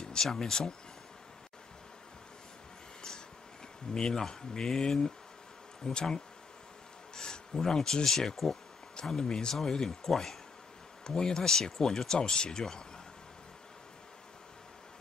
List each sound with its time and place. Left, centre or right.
0.0 s speech: centre
3.9 s speech: centre